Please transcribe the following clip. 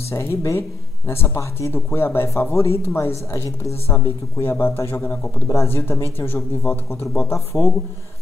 CRB. Nessa partida o Cuiabá é favorito, mas a gente precisa saber que o Cuiabá está jogando a Copa do Brasil, também tem o jogo de volta contra o Botafogo.